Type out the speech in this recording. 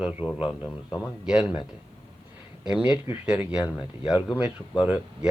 Zorlandığımız zaman gelmedi. Emniyet güçleri gelmedi. Yargı mensupları.